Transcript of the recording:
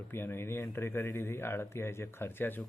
રૂપિયાનું એની એન્ટ્રી કરી દીધી. આડતિયાએ જે ખર્ચા.